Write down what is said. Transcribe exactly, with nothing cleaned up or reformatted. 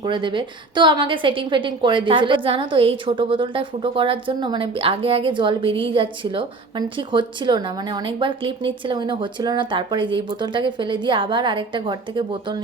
করে দেবে। তো আমাকে সেটিং ফেটিং করে দিয়েছিল। জানো তো, এই ছোটো বোতলটা ফুটো করার জন্য মানে আগে আগে জল বেরিয়ে যাচ্ছিলো, মানে ঠিক হচ্ছিল না, মানে অনেকবার ক্লিপ নিচ্ছিলাম কিন্তু হচ্ছিলো না। তারপরে যেই বোতলটাকে ফেলে দিয়ে আবার আরেকটা ঘর থেকে বোতল।